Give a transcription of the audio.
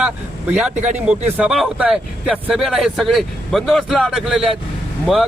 या ठिकाणी मोठी सभा होत आहे, त्या सभेला हे सगळे बंदोबस्तला अडकलेले आहेत. मग.